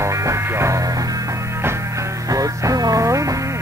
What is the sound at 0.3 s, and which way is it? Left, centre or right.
Music, right.